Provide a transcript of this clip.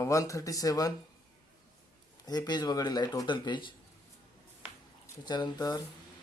137 हे पेज वगळलेलं आहे, total page. त्याच्यानंतर.